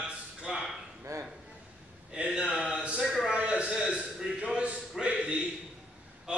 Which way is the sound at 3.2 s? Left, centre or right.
Right.